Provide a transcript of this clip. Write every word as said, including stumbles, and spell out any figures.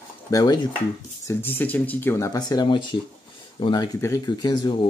Bah ouais, du coup, c'est le dix-septième ticket, on a passé la moitié. Et on a récupéré que quinze euros.